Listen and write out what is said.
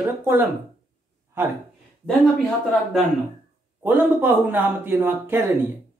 කොළඹ. හරි. දැන් අපි හතරක් දන්නවා. කොළඹ පහු වුණාම තියෙනවා කැලණිය.